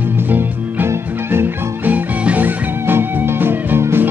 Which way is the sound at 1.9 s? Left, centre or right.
Right.